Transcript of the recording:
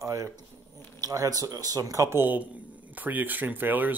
I had some couple pretty extreme failures.